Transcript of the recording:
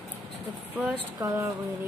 So the first color we